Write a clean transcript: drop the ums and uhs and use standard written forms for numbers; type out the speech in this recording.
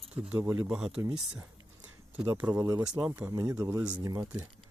Тут доволі багато місця. Туди провалилась лампа, мені довелось знімати.